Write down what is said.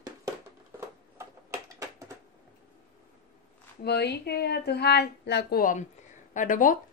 Với cái thứ hai là của The Bot.